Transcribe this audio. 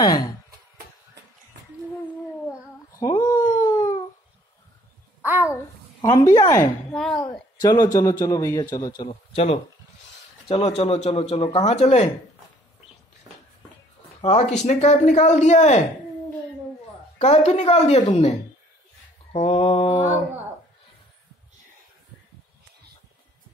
हो, हम भी आए। चलो चलो चलो भैया, चलो चलो चलो चलो चलो चलो चलो। कहाँ चले? हाँ, किसने कैप निकाल दिया है? कैप ही निकाल दिया तुमने। हो।